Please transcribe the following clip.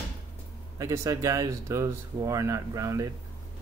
Like I said, guys, those who are not grounded,